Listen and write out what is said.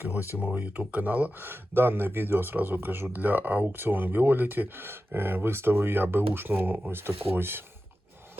Гості мого YouTube каналу. Дане відео, сразу кажу, для аукціону Віоліті. Виставив я беушну ось таку ось.